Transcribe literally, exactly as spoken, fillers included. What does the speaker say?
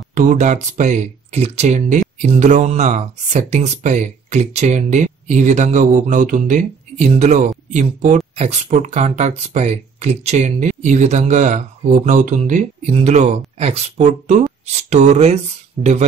Two dots పై click చేయండి. ఇందులో ఉన్న సెట్టింగ్స్ పై క్లిక్ చేయండి. ఈ విధంగా ఓపెన్ అవుతుంది. ఇందులో import export contacts పై క్లిక్ చేయండి. ఈ విధంగా ఓపెన్ అవుతుంది. ఇందులో export to storage device.